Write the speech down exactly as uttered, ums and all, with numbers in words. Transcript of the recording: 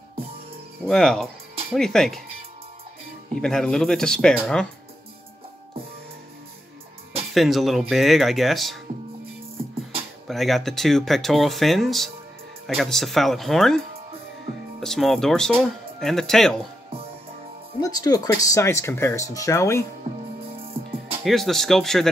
Well, what do you think? Even had a little bit to spare, huh? That fin's a little big, I guess. But I got the two pectoral fins, I got the cephalic horn, the small dorsal, and the tail. Let's do a quick size comparison, shall we? Here's the sculpture that